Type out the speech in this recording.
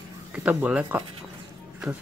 Kita boleh kok.